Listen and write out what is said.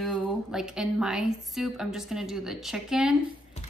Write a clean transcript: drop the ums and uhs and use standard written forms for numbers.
Like in my soup, I'm just gonna do the chicken.